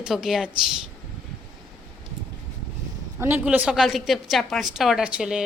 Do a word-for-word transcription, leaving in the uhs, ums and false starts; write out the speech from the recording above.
থকে আছি। অনেকগুলো সকাল থেকে চার পাঁচটা অর্ডার চলে।